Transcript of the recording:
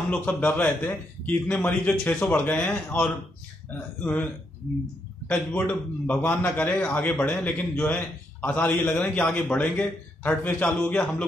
हम लोग सब डर रहे थे कि इतने मरीज जो 600 बढ़ गए हैं और टचवुड भगवान ना करे आगे बढ़े, लेकिन जो है आसार ये लग रहे हैं कि आगे बढ़ेंगे। थर्ड फेज चालू हो गया, हम लोग।